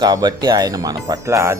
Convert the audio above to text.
కాబట్టి ఆయన మన పట్ల